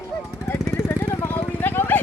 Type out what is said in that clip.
Ay, bilisan nyo na makauwi na kami.